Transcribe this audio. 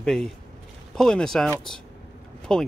Be pulling this out, pulling.